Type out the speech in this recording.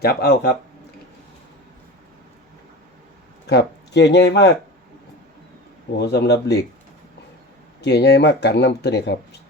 จับเอาครับ ครับเกียร์ใหญ่มาก โอ้สำหรับเหล็ก เกียร์ใหญ่มากกันน้ำตัวนี้ครับ